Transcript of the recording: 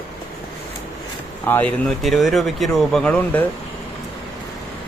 220 രൂപയ്ക്ക് രൂപങ്ങളുണ്ട്.